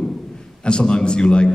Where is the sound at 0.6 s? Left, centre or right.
Left.